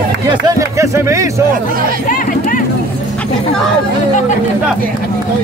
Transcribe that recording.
Yesenia, ¿qué se me hizo?